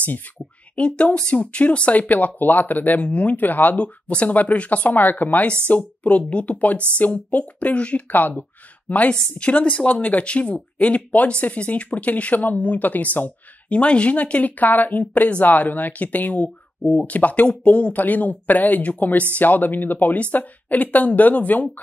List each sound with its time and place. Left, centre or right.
0.0 s speech: left
0.7 s speech: left
3.7 s speech: left